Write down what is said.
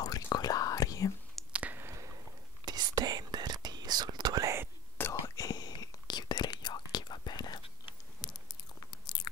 Auricolari, distenderti sul tuo letto e chiudere gli occhi, va bene?